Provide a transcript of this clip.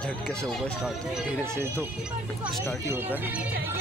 झटके से होगा स्टार्ट, धीरे से तो स्टार्ट ही होता है।